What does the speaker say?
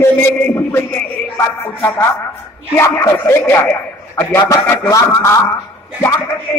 में किसी ने एक बार पूछा था कि आप करते क्या है? अध्यापक का जवाब था, जाकर के।